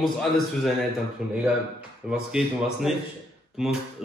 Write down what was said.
Muss alles für seine Eltern tun, egal was geht und was nicht. Du musst.